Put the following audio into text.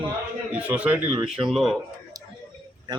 ఈ సొసైటీల విషయంలో.